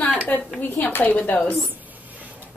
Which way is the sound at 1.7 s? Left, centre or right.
Right.